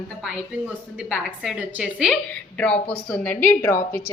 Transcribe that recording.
Piping వస్తుంది. Back side వచ్చేసి drop వస్తుందండి. డ్రాప్ ఇచ్చేసి.